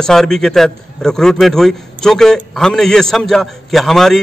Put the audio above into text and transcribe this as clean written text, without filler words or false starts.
SRB के तहत recruitment हुई। चूँकि हमने ये समझा कि हमारी।